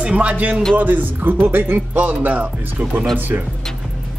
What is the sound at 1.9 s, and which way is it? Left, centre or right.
Speech, right.